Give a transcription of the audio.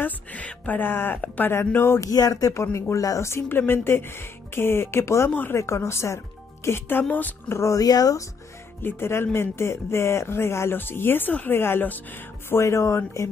Para no guiarte por ningún lado, simplemente que podamos reconocer que estamos rodeados literalmente de regalos, y esos regalos fueron